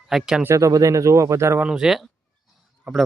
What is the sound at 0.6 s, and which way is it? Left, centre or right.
Speech, right.